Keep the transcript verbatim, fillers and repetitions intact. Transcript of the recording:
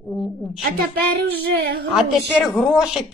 У- А учнів. Тепер уже гроші. А тепер гроші.